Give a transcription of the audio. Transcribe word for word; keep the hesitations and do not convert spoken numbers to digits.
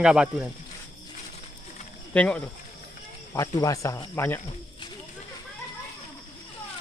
Batu nanti. Tengok tu. Batu basah banyak tu.